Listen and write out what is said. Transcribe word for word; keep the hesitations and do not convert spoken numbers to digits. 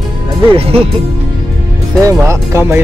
Nabii sema kama.